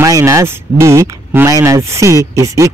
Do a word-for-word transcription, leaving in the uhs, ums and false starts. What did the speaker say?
Minus B minus C is equal.